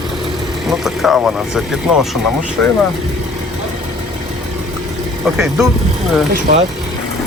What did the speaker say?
Ну, така вона, це підношена машина. Окей, do. Viel Spaß.